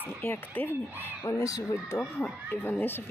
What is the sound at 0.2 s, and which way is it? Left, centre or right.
Speech, left.